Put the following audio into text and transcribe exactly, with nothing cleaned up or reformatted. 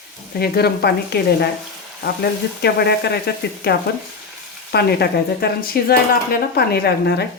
तर हे गरम पाणी केलेलं आहे. आपल्याला जितक्या वड्या करायच्या तितक्या आपण पाणी टाकायचं, कारण शिजायला आपल्याला पाणी लागणार आहे.